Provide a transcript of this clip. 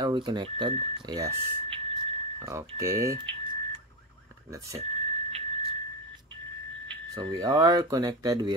Are we connected? Yes. Okay. That's it. So we are connected. We